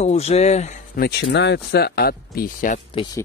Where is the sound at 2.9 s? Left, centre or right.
Left.